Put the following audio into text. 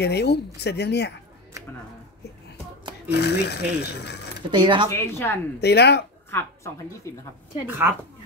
ไอ้อุ้มเสร็จยังเนี่ย Invitation จะตีแล้วครับ Invitation ตีแล้ว ขับ 2020 นะครับ ครับ